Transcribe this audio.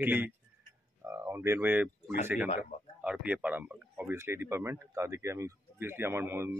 On railway police এখানকার RPF Arambagh, obviously department, তাদেরকে আমি অবভিয়াসলি আমার মন।